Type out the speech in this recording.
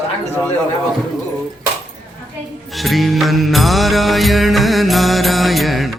Sriman Narayana Narayan.